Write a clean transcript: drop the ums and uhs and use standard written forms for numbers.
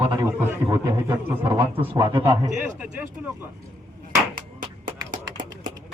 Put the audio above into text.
आणि उपस्थित होते आहे, त्यांचं सर्वांचं स्वागत आहे. ज्येष्ठ ज्येष्ठ लोक.